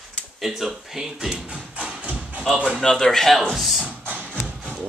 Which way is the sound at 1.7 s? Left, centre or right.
Right.